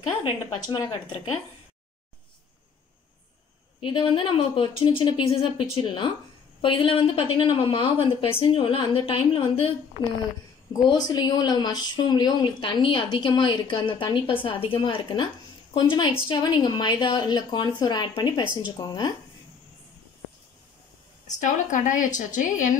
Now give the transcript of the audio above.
2 பச்சை மிளகாய் எடுத்திருக்கேன். இதை வந்து நம்ம இப்போ சின்ன சின்ன பீசஸாக பிச்சிடலாம். இப்போ இதில் வந்து பார்த்திங்கன்னா நம்ம மாவு வந்து பிசைஞ்சோம்ல, அந்த டைமில் வந்து கோஸ்லேயும் இல்லை மஷ்ரூம்லேயும் உங்களுக்கு தண்ணி அதிகமாக இருக்குது, அந்த தண்ணி பசை அதிகமாக இருக்குன்னா கொஞ்சமாக எக்ஸ்ட்ராவாக நீங்கள் மைதா இல்லை கார்ன்ஃப்ளோர் ஆட் பண்ணி பிசைஞ்சுக்கோங்க. ஸ்டவ்வில் கடாய் வச்சாச்சு. எண்ணெய்.